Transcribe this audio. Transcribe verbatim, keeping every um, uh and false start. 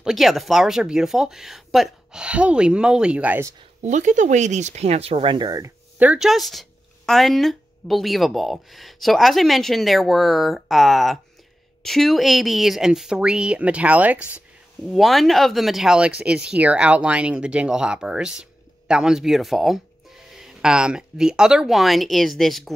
Like, yeah, the flowers are beautiful, but holy moly, you guys, look at the way these pants were rendered. They're just unbelievable. So as I mentioned, there were uh, two A Bs and three metallics. One of the metallics is here outlining the Dinglehoppers. That one's beautiful. Um, the other one is this